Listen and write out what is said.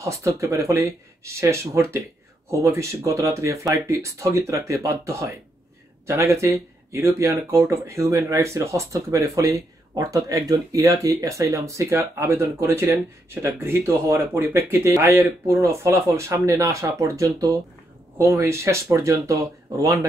হস্তক্ষেপের ফলে শেষ মুহূর্তে হোম অফিস গতরাত্রে ফ্লাইটটি স্থগিত রাখতে বাধ্য হয়। জানা গেছে, European court of human রাইটসের হস্তক্ষেপের ফলে, অর্থাৎ একজন Iraqi asylum seeker আবেদন করেছিলেন, সেটা গৃহীত হওয়ার পরিপ্রেক্ষিতে রায়ের পূর্ণ ফলাফল সামনে না আসা পর্যন্ত হোম অফিস শেষ পর্যন্ত রুয়ান্ডা।